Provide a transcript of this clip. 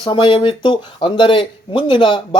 ಸಮಯವಿತ್ತು. ಅಂದರೆ ಮುಂದಿನ.